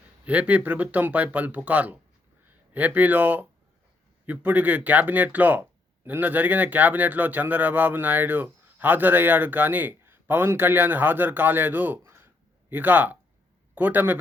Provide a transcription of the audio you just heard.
AP ప్రభుత్వంపై పలు పుకార్లు. ఏపీలో ఇప్పటికి క్యాబినెట్లో, నిన్న జరిగిన క్యాబినెట్లో చంద్రబాబు నాయుడు హాజరయ్యాడు, కానీ పవన్ కళ్యాణ్ హాజరు కాలేదు. ఇక కూటమి.